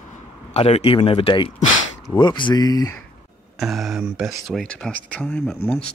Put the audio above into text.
I don't even know the date. Whoopsie. Best way to pass the time at Monster.